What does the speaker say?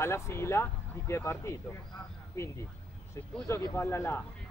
Alla fila di chi è partito. Quindi se tu giochi palla là.